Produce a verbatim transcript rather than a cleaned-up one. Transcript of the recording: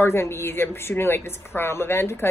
It's gonna be easy. I'm shooting like this prom event because